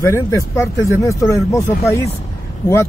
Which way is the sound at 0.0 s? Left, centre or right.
Centre.